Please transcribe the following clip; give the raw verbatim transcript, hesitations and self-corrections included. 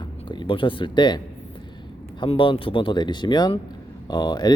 멈췄을 때 한 번, 두 번 더 내리시면 어,